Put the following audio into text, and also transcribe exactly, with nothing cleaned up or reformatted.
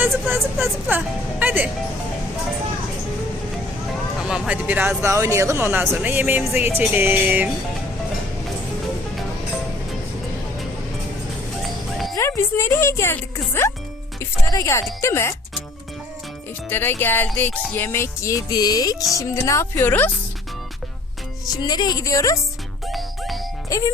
Zıpla zıpla zıpla. Hadi. Tamam, hadi biraz daha oynayalım, ondan sonra yemeğimize geçelim. Ebrar, biz nereye geldik kızım? İftara geldik değil mi? İftara geldik, yemek yedik. Şimdi ne yapıyoruz? Şimdi nereye gidiyoruz? Evimize.